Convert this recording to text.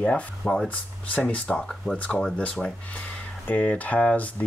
Well, it's semi-stock, let's call it this way. It has